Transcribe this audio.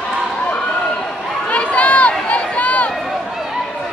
Face out! Face out!